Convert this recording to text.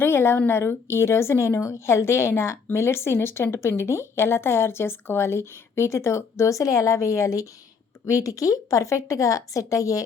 ఎలా ఉన్నారు? ఈరోజు నేను హెల్తీ అయిన మిల్లెట్స్ ఇన్స్టెంట్ పిండిని ఎలా తయారు చేసుకోవాలి, వీటితో దోశలు ఎలా వేయాలి, వీటికి పర్ఫెక్ట్గా సెట్ అయ్యే.